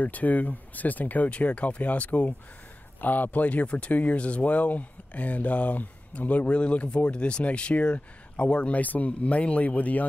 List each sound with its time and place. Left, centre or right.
0.0 s speech: left